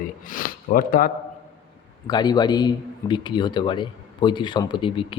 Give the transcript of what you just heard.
অর্থাৎ গাড়ি বাড়ি বিক্রি হতে পারে, পৈতৃক সম্পত্তি বিক্রি।